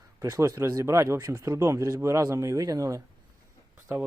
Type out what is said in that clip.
Пришлось розібрати. В общем, з трудом, з різьбою разом ми її витягнули. Поставили.